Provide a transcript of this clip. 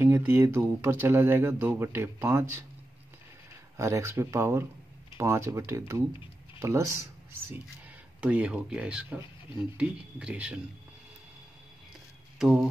तो ये 2 ऊपर चला जाएगा, 2/5 और एक्स पे पावर 5/2 प्लस सी। तो ये हो गया इसका इंटीग्रेशन। तो।